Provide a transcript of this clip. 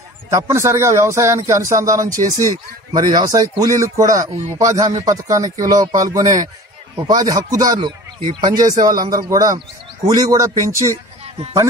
తప్పనిసరిగా వ్యవసాయానికి అనుసంధానం చేసి మరి వ్యవసాయ కూలీలకు కూడా ఉపాధి హామీ పథకానికిలో పాల్గొనే ఉపాధి హక్కుదారులు ఈ పనిచేసే వాళ్ళందరికీ కూడా కూలీ కూడా పెంచి పని.